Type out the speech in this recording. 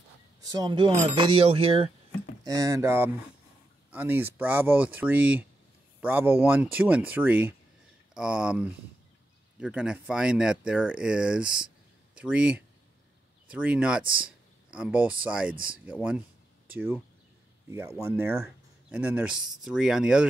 So I'm doing a video here, and on these Bravo 3, Bravo 1, 2, and 3, you're going to find that there is three nuts on both sides. You got 1, 2, you got one there, and then there's 3 on the other.